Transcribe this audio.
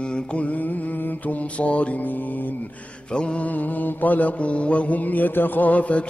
كنتم صارمين. فانطلقوا وهم يتخافتون.